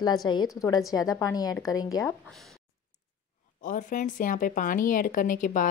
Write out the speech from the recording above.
चाहिए तो थोड़ा ज़्यादा पानी ऐड करेंगे आप। और फ्रेंड्स यहाँ पे पानी ऐड करने के बाद।